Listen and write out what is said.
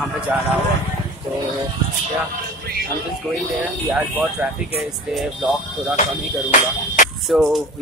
पे जा रहा हूँ। तो या I am just going there. आज बहुत ट्रैफिक है इसलिए ब्लॉग थोड़ा कम ही करूँगा। सो।